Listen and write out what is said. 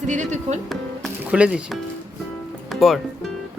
দিদি, তুই খোল। খুলে দিছি, পর।